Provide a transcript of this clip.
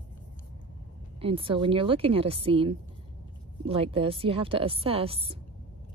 And so when you're looking at a scene like this, you have to assess